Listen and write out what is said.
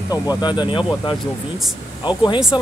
Então, boa tarde, Daniel, boa tarde, ouvintes. A ocorrência